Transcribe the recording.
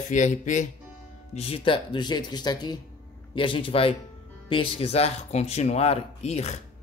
FRP, digita do jeito que está aqui e a gente vai pesquisar, continuar, ir.